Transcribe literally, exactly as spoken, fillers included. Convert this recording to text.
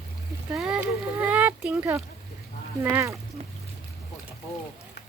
ป๊าดทิ้งเถอะ น้ำ โคตรกระโป